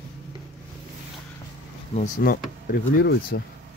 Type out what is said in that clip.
У нас оно регулируется.